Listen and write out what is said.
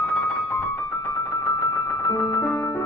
(no speech)